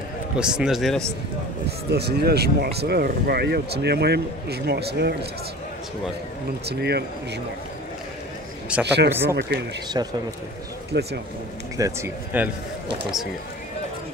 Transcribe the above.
والسناج دايرة؟ السداسيه جموع صغير، الرباعية والثنية، المهم جموع صغير لتحت. من الثنية للجموع. باش عطاكم الشارفه ما كايناش. الشارفه ما كايناش. 30. 30,500.